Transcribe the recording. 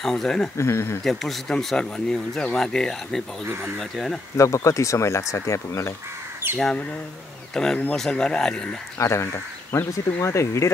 आउँछ होइन। त्यहाँ पुरुषोत्तम सर भन्ने हुन्छ, उहाँकै आफ्नै भाउजू भन्नुभएको थियो होइन। लगभग कति समय लाग्छ त्यहाँ पुग्नलाई? यहाँबाट तपाईँहरूको मोटरसाइकलबाट आधा घन्टा। आधा घन्टा भनेपछि त उहाँ त हिँडेर।